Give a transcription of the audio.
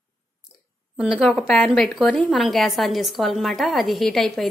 ముందుగా ఒక ప్యాన్ పెట్టుకొని మనం గ్యాస్ ఆన్ చేసుకోవాలన్నమాట. అది హీట్ అయిపోయింది.